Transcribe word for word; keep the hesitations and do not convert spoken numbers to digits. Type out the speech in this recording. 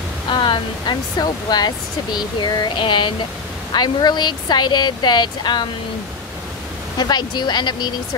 Um, I'm so blessed to be here, and I'm really excited that um, if I do end up needing surgery,